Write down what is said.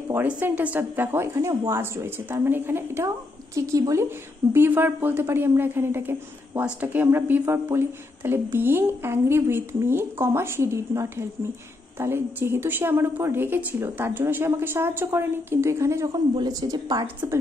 পরের সেন্টেন্সটা দেখো, এখানে ওয়াজ রয়েছে, তার মানে এখানে এটা কি কি বলি? বি ভার্ব বলতে পারি আমরা এখানে এটাকে, ওয়াজটাকে আমরা বি ভার্ব বলি। তাহলে being angry with me comma she did not help me. তাহলে যেহেতু সে আমার উপর রেগেছিল, তার জন্য সে আমাকে সাহায্য করেনি। কিন্তু এখানে যখন বলেছে যে পার্টিসিপল।